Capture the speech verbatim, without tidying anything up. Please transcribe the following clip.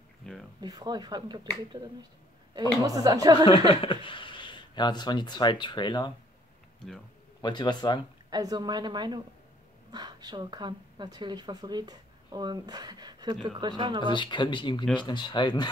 Ja, ja. Die Frau, ich frage mich, ob die lebt oder nicht. Ich muss es anschauen. Ja, das waren die zwei Trailer. Ja. Wollt ihr was sagen? Also meine Meinung, Shah Rukh Khan, natürlich Favorit und Hrithik Ja. Roshan, aber Also ich könnte mich irgendwie Ja. nicht entscheiden.